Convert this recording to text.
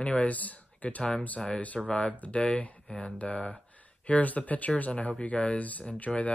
Anyways, good times. I survived the day, and here's the pictures, and I hope you guys enjoy that.